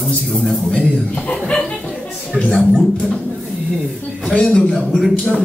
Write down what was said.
Música, una comedia. Glamour, ¿Está viendo glamour el?